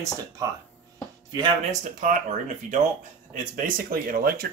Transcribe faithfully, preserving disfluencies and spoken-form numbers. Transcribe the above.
Instant Pot. If you have an Instant Pot, or even if you don't, it's basically an electric